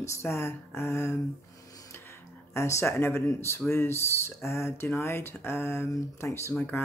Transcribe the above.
There. Certain evidence was denied, thanks to my